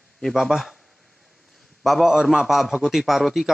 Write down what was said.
ये बाबा और माँ भगवती पार्वती का।